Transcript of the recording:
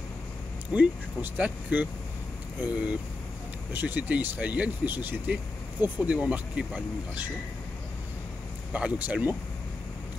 Oui, je constate que la société israélienne est une société profondément marquée par l'immigration, paradoxalement.